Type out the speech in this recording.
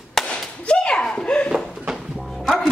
Yeah! How can